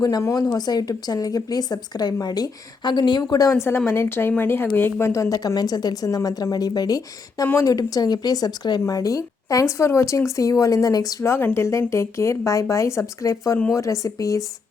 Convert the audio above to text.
ನಮ್ಮ ಒಂದು ಹೊಸ ಯೂಟ್ಯೂಬ್ ಚಾನಲ್ಗೆ ಪ್ಲೀಸ್ ಸಬ್ಸ್ಕ್ರೈಬ್ ಮಾಡಿ. ಹಾಗೂ ನೀವು ಕೂಡ ಒಂದು ಸಲ ಮನೇಲಿ ಟ್ರೈ ಮಾಡಿ ಹಾಗೂ ಹೇಗೆ ಬಂತು ಅಂತ ಕಮೆಂಟ್ಸಲ್ಲಿ ತಿಳಿಸೋದನ್ನ ಮಾತ್ರ ಮರಿಬೇಡಿ. ನಮ್ಮ ಒಂದು ಯೂಟ್ಯೂಬ್ ಚಾನಲ್ಗೆ ಪ್ಲೀಸ್ ಸಬ್ಸ್ಕ್ರೈಬ್ ಮಾಡಿ. Thanks for watching. See you all in the next vlog. Until then, take care. Bye bye. Subscribe for more recipes.